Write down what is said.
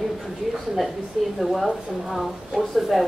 You produce and that you see in the world somehow also bear.